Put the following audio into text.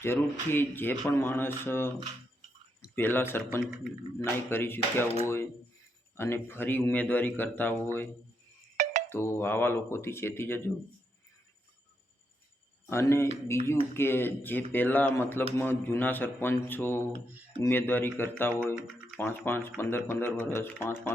જરૂરથી જે પણ માણસ પહેલાં સરપંચનાઈ કરી ચૂક્યા હોય અને ફરી ઉમેદવારી કરતા હોય તો આવા લોકોથી ચેતી જજો. અને બીજું કે જે પહેલાં મતલબમાં જૂના સરપંચો ઉમેદવારી કરતા હોય 5-5, 15-15 વર્ષ, 5-5.